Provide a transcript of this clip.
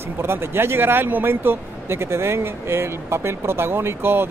Importante. Ya llegará el momento de que te den el papel protagónico.